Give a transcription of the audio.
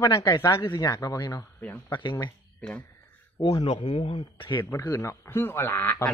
มานั่งใกล้สาคือสิยากเนาะ บ่าวเฮงเนาะ เป็นหยัง ปลาเข็งไหม เป็นหยัง โอ้ หนวกหูเทศมันขึ้นเนาะ หึ เอาล่ะ